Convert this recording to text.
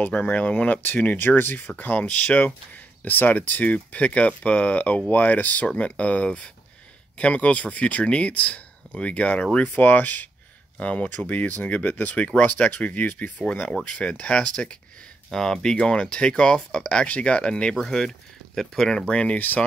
Salisbury, Maryland. Went up to New Jersey for Colin's show. Decided to pick up a wide assortment of chemicals for future needs. We got a roof wash, which we'll be using a good bit this week. Rustex we've used before, and that works fantastic. Be Gone and Take Off. I've actually got a neighborhood that put in a brand new sign.